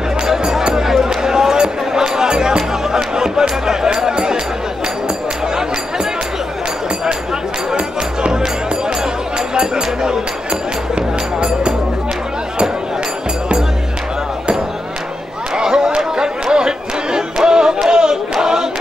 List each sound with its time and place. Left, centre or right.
0.3 s music: centre
7.7 s music: right
9.6 s a sound: right
11.0 s music: right
15.5 s a sound: right
16.0 s chatter: right
17.5 s music: right
17.8 s choir: right